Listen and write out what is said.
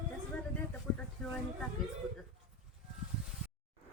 कसं झालं, देतं कुठं ठेव आणि टाकायचं कुठं.